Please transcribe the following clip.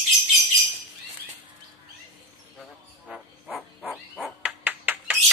(no speech)